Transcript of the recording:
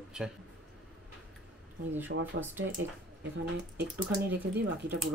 এই যে সবার ফার্স্টে এখানে একটুখানি রেখে দিই, বাকিটা পুরো।